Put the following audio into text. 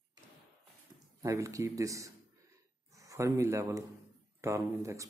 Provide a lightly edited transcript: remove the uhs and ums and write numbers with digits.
I will keep this Fermi level term in the